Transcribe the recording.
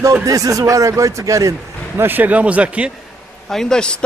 No, this is where I'm going to get in. Nós chegamos aqui, ainda está.